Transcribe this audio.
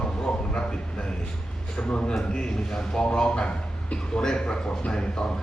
ร่วมกันรับผิดในจำนวนเงินที่มีการฟ้องร้องกัน ตัวเลขปรากฏในตอน